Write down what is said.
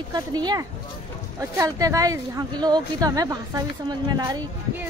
दिक्कत नहीं है। और चलते गाइस, यहाँ के लोगों की तो हमें भाषा भी समझ में ना आ रही। ये।